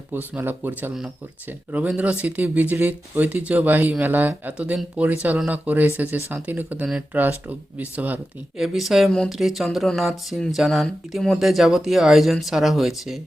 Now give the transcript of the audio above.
পৌষ মেলা পরিচালনা করছে। রবীন্দ্র স্মৃতি বিজড়িত ঐতিহ্যবাহী মেলা এতদিন পরিচালনা করে এসেছে শান্তিনিকেতনের ট্রাস্ট ও বিশ্বভারতী। এ বিষয়ে মন্ত্রী চন্দ্রনাথ সিং জানান, ইতিমধ্যে যাবতীয় আয়োজন সারা হয়েছে।